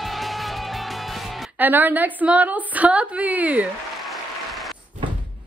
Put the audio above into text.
And our next model, Sathvi.